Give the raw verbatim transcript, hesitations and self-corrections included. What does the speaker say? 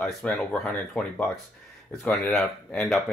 I spent over a hundred twenty bucks. It's going to end up, end up